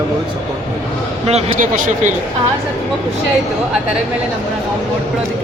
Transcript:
ಮೂವಿಗೆ support ಮಾಡಿ. Madam, ಹೇಗೆ first feel? ಹಾಂ ಸರ್, ತುಂಬ ಖುಷಿ ಆಯಿತು. ಆ ಥರ ಮೇಲೆ ನಮ್ಮನ್ನ ನಾವು ನೋಡ್ಕೊಳ್ಳೋದಕ್ಕೆ.